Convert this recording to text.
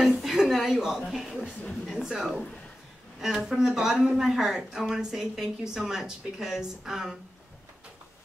And now you all came. And so, from the bottom of my heart, I want to say thank you so much because.